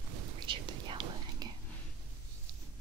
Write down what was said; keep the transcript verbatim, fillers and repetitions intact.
We keep the yellow hanging.